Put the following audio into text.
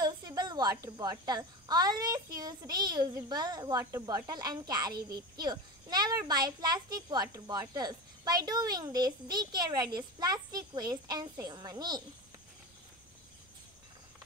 Reusable water bottle. Always use reusable water bottle and carry with you. Never buy plastic water bottles. By doing this, we can reduce plastic waste and save money.